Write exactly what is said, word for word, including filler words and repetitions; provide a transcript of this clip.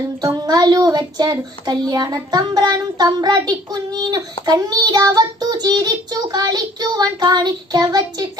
തൊങ്ങലു വെച്ചതു കല്യാണ തമ്പ്രാനും തമ്പ്രാട്ടി കുഞ്ഞിനും കണ്ണീരാവത്തു ചിരിച്ചു കളിക്കുവാൻ കാണിക്ക വച്ചിട്ട്.